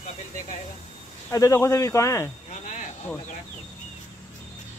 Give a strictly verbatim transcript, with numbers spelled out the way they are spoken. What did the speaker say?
अरे देखो सभी कहाँ है।